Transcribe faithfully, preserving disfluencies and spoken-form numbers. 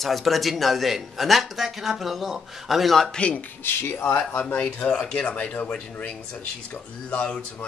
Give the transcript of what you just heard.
But I didn't know then, and that that can happen a lot. I mean, like Pink, she I, I made her again. I made her wedding rings, and she's got loads of my.